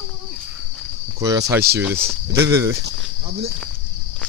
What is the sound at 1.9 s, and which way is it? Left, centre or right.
Speech, right.